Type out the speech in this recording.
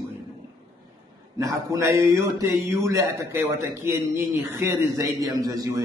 Wenu, na hakuna yoyote yule atakayewatakia nyinyi kheri zaidi ya mzazi wenu.